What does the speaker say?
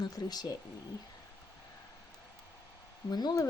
На три серії. Минуле.